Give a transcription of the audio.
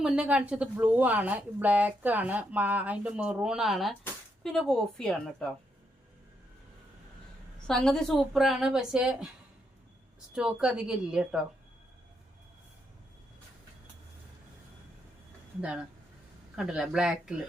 മുന്നേ കാണിച്ചത് ബ്ലൂ ആണ്, ബ്ലാക്ക് ആണ്, അതിന്റെ മെറൂൺ ആണ്, പിന്നെ കോഫിയാണ് കേട്ടോ. സംഗതി സൂപ്പറാണ്, പക്ഷേ സ്റ്റോക്ക് അധികം ഇല്ല കേട്ടോ. ഇതാണ് കണ്ടില്ലേ, ബ്ലാക്കിൽ.